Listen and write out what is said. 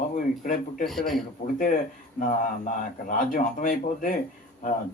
ఇక్కడే పుట్టేస్తాడు, ఇక్కడ పుడితే నా నా యొక్క రాజ్యం అంతమైపోద్ది.